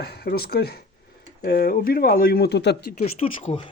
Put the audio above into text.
Обірвало йому тут ту штучку.